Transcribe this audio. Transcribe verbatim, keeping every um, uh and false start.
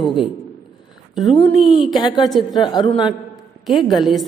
हो गई। रूनी कहकर चित्रा अरुणा के गले।